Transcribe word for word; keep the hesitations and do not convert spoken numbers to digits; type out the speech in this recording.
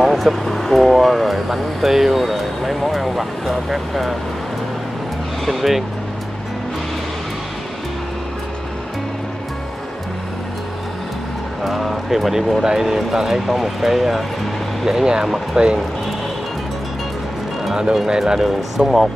Món súp cua rồi bánh tiêu rồi mấy món ăn vặt cho các uh, sinh viên. À, khi mà đi vô đây thì chúng ta thấy có một cái uh, dãy nhà mặt tiền. À, đường này là đường số một.